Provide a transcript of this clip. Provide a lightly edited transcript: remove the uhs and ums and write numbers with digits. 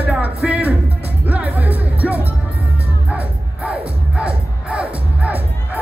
Dancing, lively, yo. Hey, hey, hey, hey, hey.